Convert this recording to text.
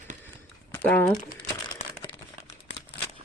Так.